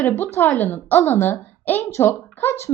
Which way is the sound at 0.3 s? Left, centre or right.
Left.